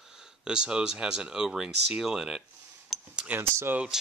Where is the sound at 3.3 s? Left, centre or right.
Right.